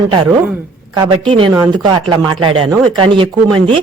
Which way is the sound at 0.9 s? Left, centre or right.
Centre.